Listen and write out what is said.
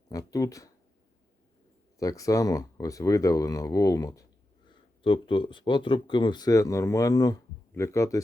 А тут так само ось видавлено Волмот. Тобто з патрубками все нормально, лякатись.